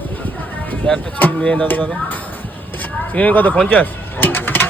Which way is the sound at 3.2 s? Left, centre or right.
Left.